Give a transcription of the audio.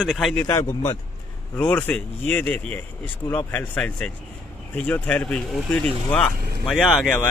दिखाई देता है गुम्बद रोड से। ये देखिए school of health sciences, physiotherapy, OPD, वाह मजा आ गया।